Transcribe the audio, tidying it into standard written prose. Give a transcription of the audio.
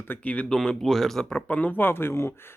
Такий відомий блогер запропонував йому.